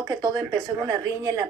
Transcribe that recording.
Que todo empezó en una riña en la